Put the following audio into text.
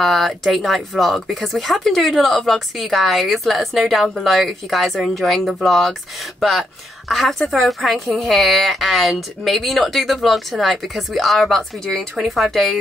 date night vlog because we have been doing a lot of vlogs for you guys. Let us know down below if you guys are enjoying the vlogs. But I have to throw a prank in here and maybe not do the vlog tonight because we are about to be doing 25 days.